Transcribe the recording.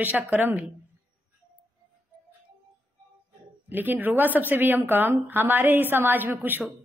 हमेशा करम भी। लेकिन रुआ सबसे भी हम कहम, हमारे ही समाज में कुछ।